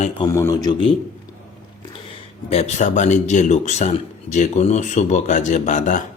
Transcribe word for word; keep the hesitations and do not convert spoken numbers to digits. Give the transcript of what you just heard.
অমনোযোগী, ব্যবসা বাণিজ্যে লোকসান, যে কোনো শুভ কাজে বাধা।